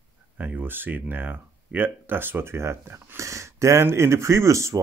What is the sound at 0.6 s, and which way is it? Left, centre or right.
Speech, right.